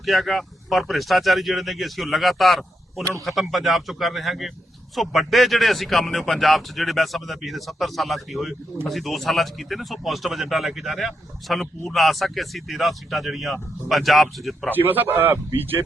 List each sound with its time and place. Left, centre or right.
0.0 s speech: centre
14.7 s a man's voice: right